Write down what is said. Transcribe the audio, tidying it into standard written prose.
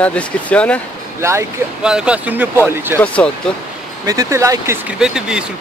Nella descrizione. Like, guarda qua sul mio pollice. Qua sotto. Mettete like e iscrivetevi sul